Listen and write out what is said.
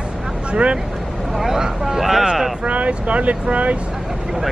Shrimp, Wow. Fresh cut fries, garlic fries. Oh my